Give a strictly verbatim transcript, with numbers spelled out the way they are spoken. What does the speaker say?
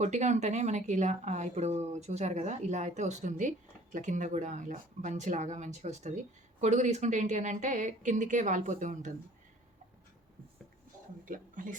పొట్టిగా ఉంటేనే మనకి ఇలా ఇప్పుడు చూసారు కదా, ఇలా అయితే వస్తుంది. ఇట్లా కింద కూడా ఇలా బంచిలాగా మంచిగా వస్తుంది. పొడుగు తీసుకుంటే ఏంటి అని అంటే కిందికే వాలిపోతూ ఉంటుంది. ఇట్లా మళ్ళీ.